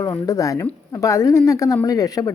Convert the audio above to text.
ഉണ്ട് താനും. അപ്പോൾ അതിൽ നിന്നൊക്കെ നമ്മൾ രക്ഷപ്പെടും.